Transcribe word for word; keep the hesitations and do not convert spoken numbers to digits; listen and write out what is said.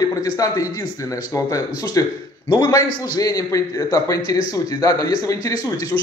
Протестанты единственное, что... Слушайте, ну вы моим служением это, поинтересуетесь, да, если вы интересуетесь уже.